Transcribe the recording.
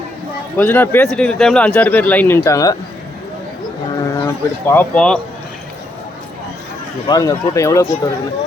கொஞ்ச நேரம் பேசிட்டு இருக்கிற டைமில் 5-6 பேர் லைன் நின்ட்டாங்க. போயிட்டு பார்ப்போம். இங்கே பாருங்கள் கூட்டம் எவ்வளோ கூட்டம் இருக்குன்னு.